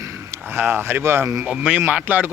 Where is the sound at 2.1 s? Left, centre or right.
Right.